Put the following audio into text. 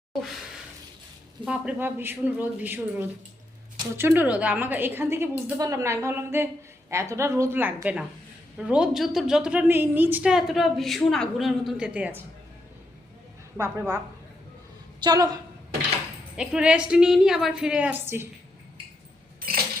উফ, বাপরে বাপ, ভীষণ রোদ, ভীষণ রোদ, প্রচণ্ড রোদ। আমাকে এখান থেকে বুঝতে পারলাম না, আমি ভাবলাম যে এতটা রোদ লাগবে না। রোদ যতটা নেই, নিচটা এতটা ভীষণ আগুনের মতন তেতে আছে। বাপরে বাপ। চলো একটু রেস্ট নিয়ে নিই, আবার ফিরে আসছি।